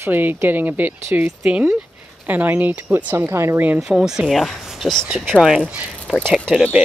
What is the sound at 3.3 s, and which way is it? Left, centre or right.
Speech, right.